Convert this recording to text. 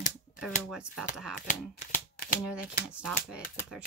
over what's about to happen. They know they can't stop it, but they're